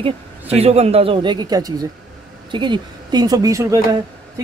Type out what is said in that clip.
ठीक है, चीज़ों का अंदाज़ा हो जाए कि क्या चीज़ है। ठीक है जी, 320 रुपये का है। ठीक।